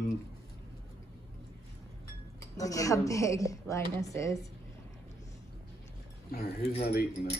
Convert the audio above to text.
Look how big Linus is. All right, who's not eating this?